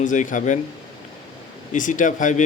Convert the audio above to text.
অনুযায়ী খাবেন। ইসিটা 5।